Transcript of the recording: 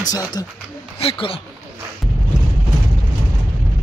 Eccola.